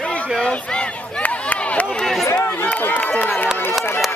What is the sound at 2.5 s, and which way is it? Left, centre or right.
Run, left.